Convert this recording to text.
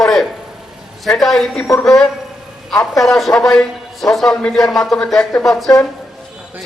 করে, সেটা ইতিপূর্বে আপনারা সবাই সোশ্যাল মিডিয়ার মাধ্যমে দেখতে পাচ্ছেন।